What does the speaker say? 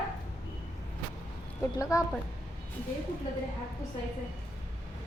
कुठलं कापड? दे कुठलं तरी, हात पुसायचंय.